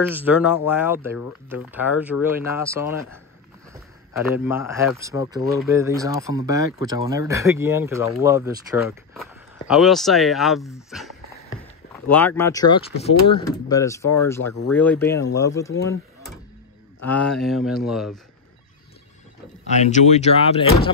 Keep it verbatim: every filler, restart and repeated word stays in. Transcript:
They're not loud. They, the tires are really nice on it. I did might have smoked a little bit of these off on the back, which I will never do again because I love this truck. I will say I've liked my trucks before, but as far as like really being in love with one, I am in love. I enjoy driving. Every time